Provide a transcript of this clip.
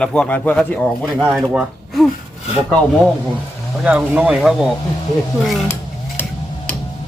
แล้วพวกนั้นพวกเขาที่ออกบ่ได้ง่ายหรอกวะ บ่9 โมงพุ่นเขาอยากลูกน้อยเขาบอก